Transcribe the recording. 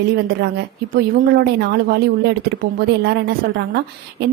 வெளியே வந்துடுறாங்க. இப்போ இவங்களோட 4 வாளி உள்ளே எடுத்துகிட்டு போகும்போது எல்லாரும் என்ன சொல்கிறாங்கன்னா, என்ன